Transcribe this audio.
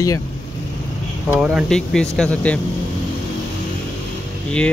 है और antique piece कह सकते हैं। ये।